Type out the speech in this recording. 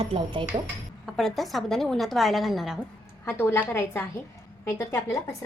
हात लावता येतो. आपण आता साबुदाणे उन्हात वाळायला घालणार आहोत. हात ओला करायचा आहे, नाहीतर ते आपल्याला.